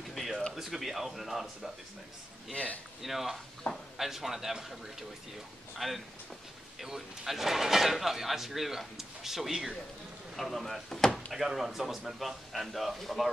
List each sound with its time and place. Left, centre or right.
0.1 s a sound: centre
0.6 s speech: centre
2.5 s a man's voice: left
3.0 s speech: centre
3.6 s a man's voice: left
4.0 s speech: centre
5.8 s speech: centre
10.3 s speech: centre
11.3 s speech: centre